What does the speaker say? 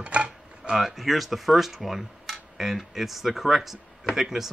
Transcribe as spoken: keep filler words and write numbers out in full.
Uh, here's the first one, and it's the correct thickness.